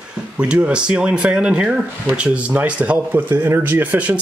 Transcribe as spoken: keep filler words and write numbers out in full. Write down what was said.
We do have a ceiling fan in here, which is nice to help with the energy efficiency.